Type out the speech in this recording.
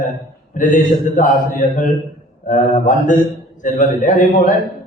பிரதேசத்துக்கு ஆசிரியர்கள் வந்து செல்வதில்லை. அதே போல.